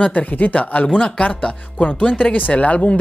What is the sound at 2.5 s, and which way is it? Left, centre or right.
Speech, left.